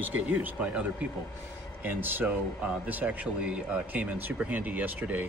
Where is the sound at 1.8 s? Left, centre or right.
Right.